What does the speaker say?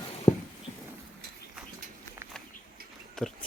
तर.